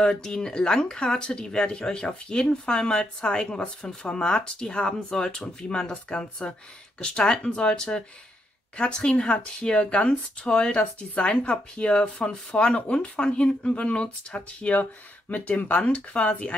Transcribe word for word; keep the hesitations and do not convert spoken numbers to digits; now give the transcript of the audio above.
D I N-Langkarte, die werde ich euch auf jeden Fall mal zeigen, was für ein Format die haben sollte und wie man das Ganze gestalten sollte. Katrin hat hier ganz toll das Designpapier von vorne und von hinten benutzt, hat hier mit dem Band quasi